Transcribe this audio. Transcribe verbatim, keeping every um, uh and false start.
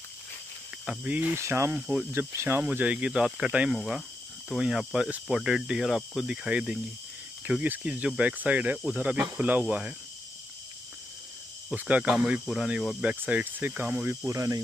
अभी शाम हो, जब शाम हो जाएगी, रात का टाइम होगा, तो यहाँ पर स्पॉटेड डियर आपको दिखाई देंगी, क्योंकि इसकी जो बैक साइड है उधर अभी खुला हुआ है, उसका काम अभी पूरा नहीं हुआ, बैक साइड से काम अभी पूरा नहीं।